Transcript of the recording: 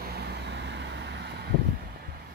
(no speech)